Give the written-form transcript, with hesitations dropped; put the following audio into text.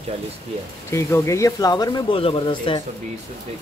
40 की है। ठीक हो गया। ये फ्लावर में बहुत ज़बरदस्त है। 120 रुपये।